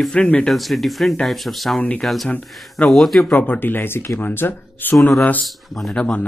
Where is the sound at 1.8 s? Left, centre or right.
Left.